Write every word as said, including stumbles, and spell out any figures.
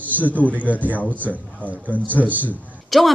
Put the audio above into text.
适度的一个调整，呃，跟测试。中华。